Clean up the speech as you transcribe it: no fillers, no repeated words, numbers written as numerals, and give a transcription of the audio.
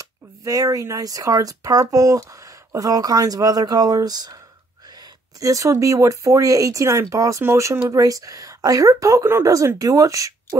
Very nice cards. Purple with all kinds of other colors. This would be what 4889 Boss Motion would race. I heard Pocono doesn't do much.